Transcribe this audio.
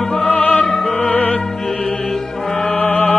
Var født i.